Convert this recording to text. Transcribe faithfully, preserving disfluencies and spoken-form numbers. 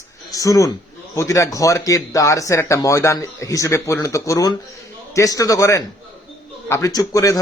শুনুন, প্রতিটা ঘরকে দার্সের একটা ময়দান হিসেবে পরিণত করুন। চেষ্টা তো করেন, আপনি চুপ করে।